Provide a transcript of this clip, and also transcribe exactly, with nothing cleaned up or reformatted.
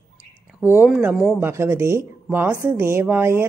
ஓம் நமோ பகவதே வாசுதேவாய.